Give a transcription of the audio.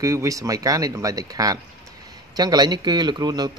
គឺវិសមីការនៃតម្លៃដាច់ខាត។ អញ្ចឹងកន្លែងនេះគឺលោកគ្រូនៅ